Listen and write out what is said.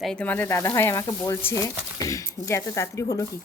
তাই তোমাদের দাদাভাই আমাকে বলছে যে এত তাড়াতাড়ি হলো কী।